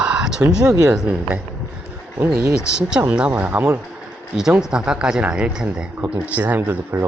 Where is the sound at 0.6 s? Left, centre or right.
Right.